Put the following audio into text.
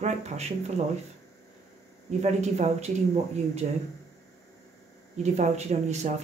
Great passion for life. You're very devoted in what you do. You're devoted on yourself.